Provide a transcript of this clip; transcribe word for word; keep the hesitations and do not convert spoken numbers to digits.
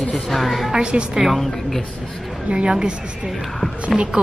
This is our, Our sister. Youngest sister. Your youngest sister. Si Nicole.